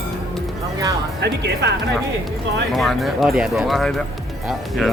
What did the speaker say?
ลองยาวอ่ะ ให้พี่เก๋ฝากก็ได้พี่พี่บอย เมื่อวานเนี้ย ก็เดี๋ยว บอกว่าให้เนี่ย เอา เดี๋ยว